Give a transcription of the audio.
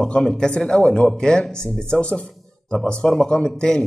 مقام الكسر الأول اللي هو بكام؟ س بتساوي صفر. طب أصفار مقام الثاني.